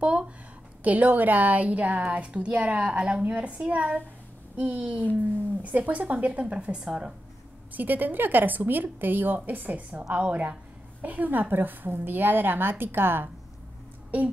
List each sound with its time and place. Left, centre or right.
0.0 s a sound: right
0.8 s a woman's voice: right
7.7 s a woman's voice: right